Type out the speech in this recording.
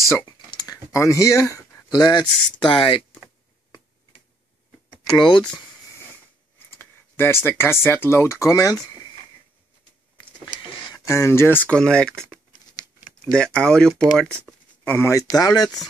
So on here, let's type cloud. That's the cassette load command, and just connect the audio port on my tablet.